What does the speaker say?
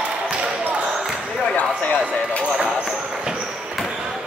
呢個24係射到啊，大家。